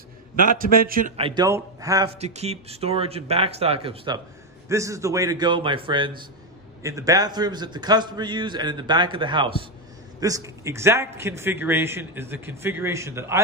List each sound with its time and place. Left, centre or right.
0.5 s a man's voice: right; by 13.4 s centre